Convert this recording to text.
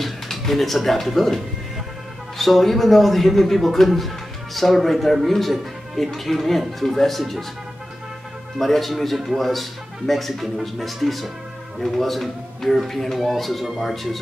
In its adaptability. So even though the Indian people couldn't celebrate their music, it came in through vestiges. Mariachi music was Mexican, it was mestizo. It wasn't European waltzes or marches.